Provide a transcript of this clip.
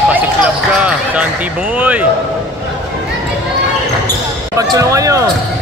Pasiklab ka, Santi Boy. Pagtulungan nyo.